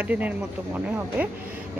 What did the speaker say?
গার্ডেনের মতো মনে হবে।